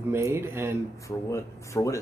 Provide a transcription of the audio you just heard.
Made, and for what it